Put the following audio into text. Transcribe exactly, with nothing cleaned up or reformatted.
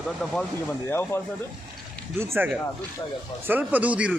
ದೊಡ್ಡ ಫಾಲ್ಸ್ಗೆ ಬಂದಿದೆ. ಯಾವ ಫಾಲ್ಸ್ ಅದು? ದೂದ್ ಸಾಗರ್. ಹಾ, ದೂದ್ ಸಾಗರ್ ಫಾಲ್ಸ್. ಸ್ವಲ್ಪ ದೂದ್ ಇರುದು.